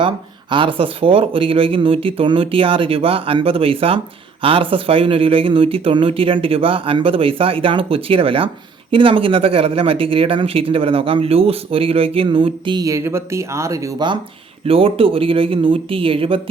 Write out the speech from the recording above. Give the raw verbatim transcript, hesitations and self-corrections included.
R S S four ഒരു കിലോയ്ക്ക് നൂറ്റി തൊണ്ണൂറ്റിയാറ് രൂപ അൻപത് പൈസ. R S S ഫൈവിന് ഒരു കിലോയ്ക്ക് നൂറ്റി തൊണ്ണൂറ്റി രണ്ട് രൂപ അൻപത് പൈസ. ഇതാണ് കൊച്ചിയിലെ വില. ഇനി നമുക്ക് ഇന്നത്തെ കേരളത്തിലെ മറ്റ് ഗ്രേഡ് ഇനം ഷീറ്റിന്റെ വില നോക്കാം. ലൂസ് ഒരു കിലോയ്ക്ക് നൂറ്റി എഴുപത്തി ആറ് രൂപ. ലോട്ട് ഒരു കിലോയ്ക്ക് നൂറ്റി എഴുപത്തി.